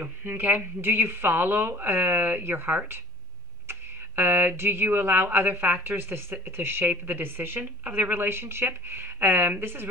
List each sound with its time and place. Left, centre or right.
0.2 s speech: right